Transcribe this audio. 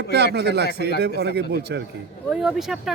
আপনাদের লাগছে, এটা অনেকে বলছে আর কি। ওই অভিশাপটা।